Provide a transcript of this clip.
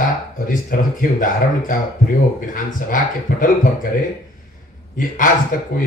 और इस तरह के उदाहरण का प्रयोग विधानसभा के पटल पर करे, ये आज तक कोई।